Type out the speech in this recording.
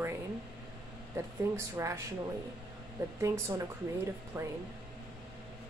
Brain that thinks rationally, that thinks on a creative plane.